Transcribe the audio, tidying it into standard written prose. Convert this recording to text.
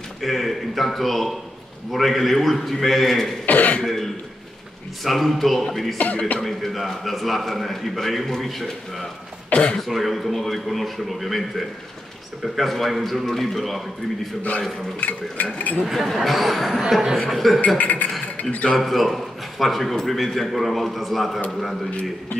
Intanto vorrei che le ultime, il saluto venisse direttamente da Zlatan Ibrahimovic, da persona che ha avuto modo di conoscerlo ovviamente. Se per caso hai un giorno libero ai primi di febbraio fammelo sapere. Intanto faccio i complimenti ancora una volta a Zlatan, augurandogli i